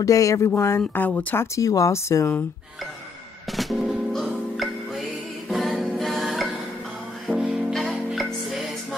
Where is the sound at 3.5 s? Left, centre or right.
Centre.